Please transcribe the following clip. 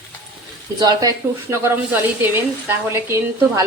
জলটা একটু উষ্ণ গরম জলই দেবেন, তাহলে কিন্তু ভালো।